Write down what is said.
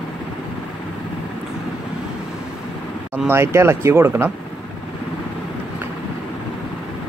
നന്നായിട്ട് ഇളക്കി കൊടുക്കണം.